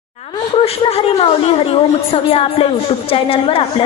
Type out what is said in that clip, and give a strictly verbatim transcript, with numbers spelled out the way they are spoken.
रामकृष्ण हरी माऊली हरिओम उत्सव या आपल्या यूट्यूब चॅनलवर आपल्या.